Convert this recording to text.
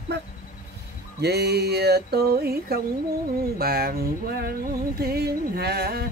Mắt. Vì tôi không muốn bàn quan thiên hạ.